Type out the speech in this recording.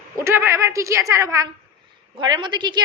উঠে আবার কি কি আছে আরো ভাঙ। ঘরের মধ্যে কি কি।